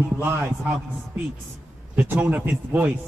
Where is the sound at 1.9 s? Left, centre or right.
Right.